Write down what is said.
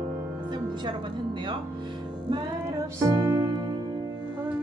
쌤 무시하라고 했네요. 말없이.